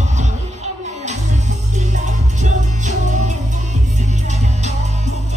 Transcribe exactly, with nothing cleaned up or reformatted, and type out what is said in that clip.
Em là loại người thích đi bán chôm chôm. Em vốn dĩ sinh ra đã có.